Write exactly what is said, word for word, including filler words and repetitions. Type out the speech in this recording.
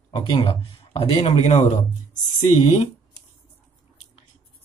ஓகேங்களா? அதே நம்மளுக்கு என்ன வரும்? சி.